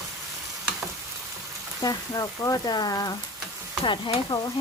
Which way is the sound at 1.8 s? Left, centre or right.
Left.